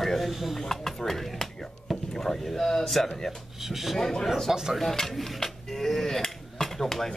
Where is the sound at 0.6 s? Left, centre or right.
Centre.